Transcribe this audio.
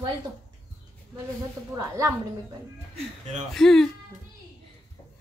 Vuelto. Me lo siento puro alambre mi pelo. Pero.